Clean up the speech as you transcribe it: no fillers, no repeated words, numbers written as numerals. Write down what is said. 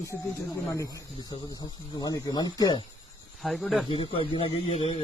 মানিক, বিচারপতি শামসুদ্দিন মানিক, মানিককে হাইকোর্টের যিনি কয়েকদিন আগে ইয়ে।